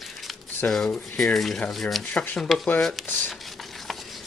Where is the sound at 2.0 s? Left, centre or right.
Centre.